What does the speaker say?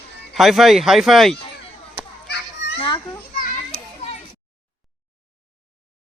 Hi-fi, hi-fi. నాకు.